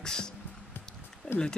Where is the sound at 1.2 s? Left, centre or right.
Left.